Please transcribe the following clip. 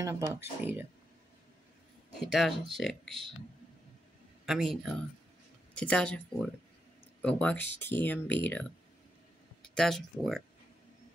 Box Beta, 2006. I mean, 2004. Roblox TM Beta, 2004.